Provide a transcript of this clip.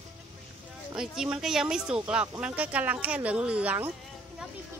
จริงๆมันก็ยังไม่สุกหรอก มันก็กำลังแค่เหลืองๆ แล้วไปกิน